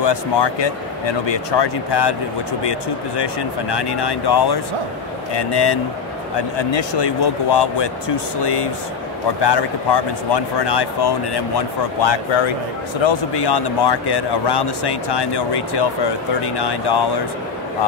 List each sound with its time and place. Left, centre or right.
0.0 s a man's voice: left